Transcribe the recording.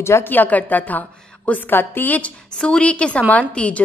पूजा किया करता था। उसका तेज सूर्य के समान तेज।